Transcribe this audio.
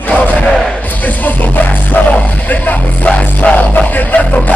It's for the last call, and not the flash call. Don't get left.